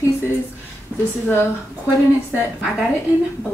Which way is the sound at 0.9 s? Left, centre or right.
Centre.